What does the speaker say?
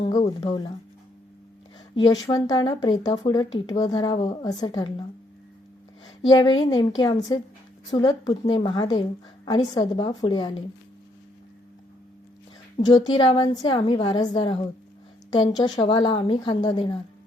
उद्भवला. यशवंतानं प्रेतापुढं टिटवं धरावं असं ठरलं. यावेळी नेमके आमचे चुलत पुतणे महादेव आणि सदबा पुढे आले. ज्योतिरावांचे आम्ही वारसदार आहोत. त्यांच्या शवाला आम्ही खांदा देणार.